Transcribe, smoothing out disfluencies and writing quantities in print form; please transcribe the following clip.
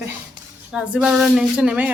রাজদীপ আর ওরা নিচে নেমে।